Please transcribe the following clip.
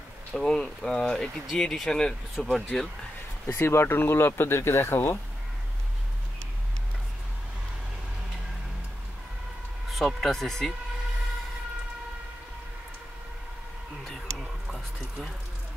এবং এটি জি এডিশনের super GL. এসির বাটনগুলো আপনাদেরকে দেখাবো। Soft touch AC, দেখুন খুব কাছ থেকে।